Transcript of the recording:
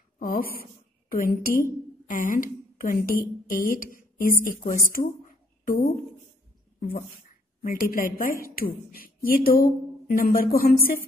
Of 20 and 28 is equals to 2 multiplied by 2। ये दो number को हम सिर्फ